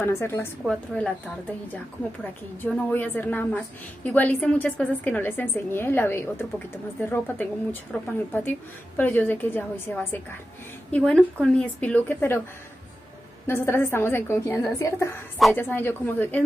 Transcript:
Van a ser las 4 de la tarde y ya como por aquí yo no voy a hacer nada más. Igual hice muchas cosas que no les enseñé, lavé otro poquito más de ropa, tengo mucha ropa en el patio, pero yo sé que ya hoy se va a secar. Y bueno, con mi despiluque, pero nosotras estamos en confianza, ¿cierto? Ustedes ya saben yo cómo soy. Es